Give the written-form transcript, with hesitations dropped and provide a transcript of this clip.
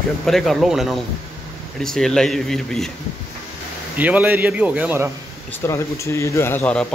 परे कर लो। होने इन्होंने जी सेल लाई 20 रुपये। ये वाला एरिया भी हो गया हमारा इस तरह से कुछ। ये जो है ना सारा।